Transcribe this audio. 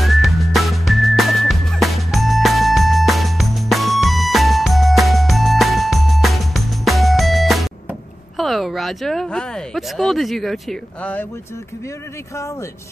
Hello, Raja. Hi. What school did you go to? I went to the community college.